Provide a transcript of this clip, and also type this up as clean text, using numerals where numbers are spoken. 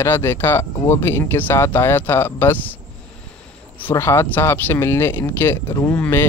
देखा, वो भी इनके साथ आया था बस फ़रहाद साहब से मिलने इनके रूम में।